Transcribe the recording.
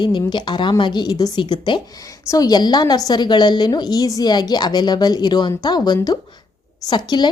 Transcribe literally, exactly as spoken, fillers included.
ನಿಮಗೆ ಆರಾಮಾಗಿ ಇದು ಸಿಗುತ್ತೆ. ಸೊ ಎಲ್ಲ ನರ್ಸರಿಗಳಲ್ಲೂ ಈಸಿಯಾಗಿ ಅವೈಲಬಲ್ ಇರುವಂಥ ಒಂದು ಸಕ್ಯುಲೆಂಟ್.